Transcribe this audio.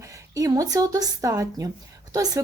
І йому цього достатньо. Хтось